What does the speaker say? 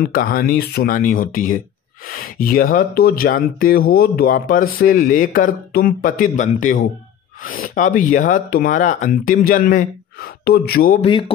कहानी सुनानी होती है। यह तो जानते हो द्वापर से लेकर तुम पतित बनते हो। अब यह तुम्हारा अंतिम जन्म है, तो जो भी।